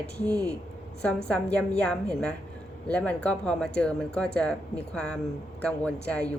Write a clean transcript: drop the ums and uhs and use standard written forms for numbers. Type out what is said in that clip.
ที่ซ้ำๆย้ำๆเห็นไหมและมันก็พอมาเจอมันก็จะมีความกังวลใจอยู่